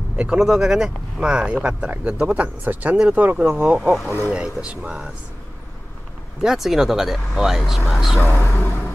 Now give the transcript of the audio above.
この動画がね、まあよかったらグッドボタン、そしてチャンネル登録の方をお願いいたします。では次の動画でお会いしましょう。